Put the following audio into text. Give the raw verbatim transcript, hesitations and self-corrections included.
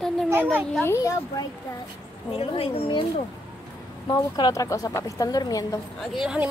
Están durmiendo allí. Míralos ahí durmiendo. Vamos a buscar otra cosa, papi. Están durmiendo. Aquí los animales.